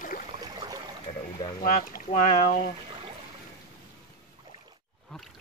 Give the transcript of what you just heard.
Ada udang. Wow.